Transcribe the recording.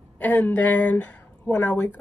And then when I wake